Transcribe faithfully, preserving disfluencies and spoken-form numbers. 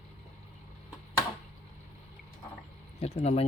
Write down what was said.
Ito naman.